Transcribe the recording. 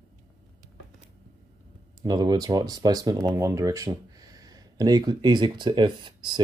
In other words, right displacement along one direction. And E is equal to Fc.